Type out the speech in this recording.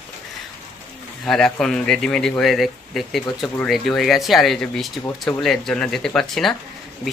আর এখন রেডিমেডি হয়ে দেখতেই পাচ্ছ পুরো রেডি হয়ে গেছি। আর এই যে বৃষ্টি পড়ছে বলে এর জন্য যেতে পারছি না।